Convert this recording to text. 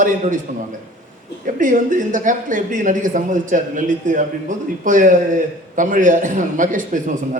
Introduce பண்ணுவாங்க. எப்படி வந்து இந்த கேரக்டரில் எப்படி நடிக்க சம்மதிச்சார் லலித் அப்படின்போது இப்போ தமிழ் மகேஷ் பேசுவோம் சொன்னார்.